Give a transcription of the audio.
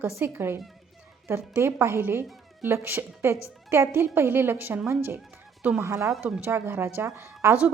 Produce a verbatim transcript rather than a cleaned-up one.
कसे कळेल? तर ते पाहिले लक्ष त्याच त्यातील पहिले लक्षण म्हणजे तुम्हाला तुमच्या घराच्या आजूबाजूला.